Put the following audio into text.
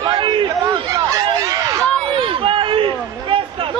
Vai! Vai!